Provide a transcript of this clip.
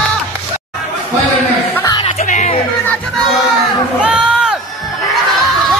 Come on, Achebe! Come on!